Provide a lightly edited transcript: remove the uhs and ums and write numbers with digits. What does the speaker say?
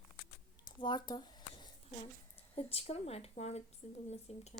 Vardı. Tamam. Hadi çıkalım artık. Muhammed bizi bulması imkansız.